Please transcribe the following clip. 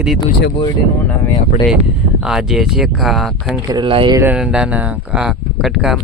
દીધું છે બોરડીનું. અને હવે આપણે આ જે છે ખંખેરેલા એરંડાના આ કટકા.